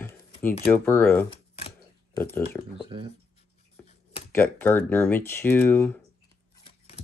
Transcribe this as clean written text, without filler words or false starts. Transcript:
Need Joe Burrow. But those are got Gardner Minshew.